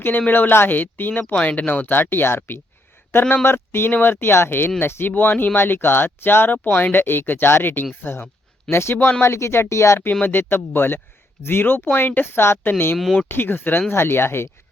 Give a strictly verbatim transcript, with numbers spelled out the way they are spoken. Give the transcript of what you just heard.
मालिकेने मिळवला आहे तीन पॉईंट नऊचा T R P. तर नंबर तीनवरती आहे नशीबवान ही मालिका चार पॉईंट एकच्या रेटिंगसह. नशीबवान मालिकेच्या टी आर पीमध्ये तब्बल झिरो पॉईंट सातने मोठी घसरण झाली आहे.